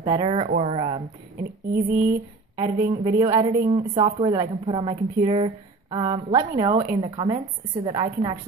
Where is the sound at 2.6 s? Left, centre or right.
Centre.